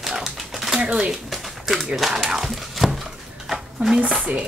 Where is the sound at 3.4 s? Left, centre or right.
Centre.